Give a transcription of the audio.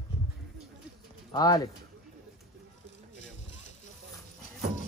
Алекс.